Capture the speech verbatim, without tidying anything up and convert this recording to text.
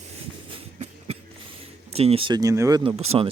Тіні сьогодні не видно, бо сонечко.